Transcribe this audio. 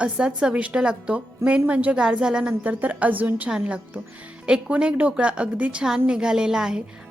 असाच चविष्ट लागतो. मेन म्हणजे गार झाल्यानंतर तर अजून छान लागतो. एकूण एक ढोकळा अगदी छान निघालेला आहे.